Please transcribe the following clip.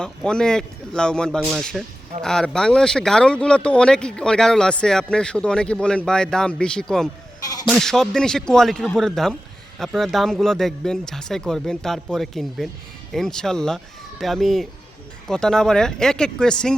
অনেক লাভবান বাংলাদেশে। আর বাংলাদেশে গারলগুলো তো অনেকই গারল আছে, আপনি শুধু অনেকেই বলেন ভাই দাম বেশি কম, মানে সব জিনিসের কোয়ালিটির উপরে দাম। আপনারা দামগুলো দেখবেন, যাচাই করবেন, তারপরে কিনবেন ইনশাল্লাহ। তাই আমি কথা না বাড়ে এক এক করে।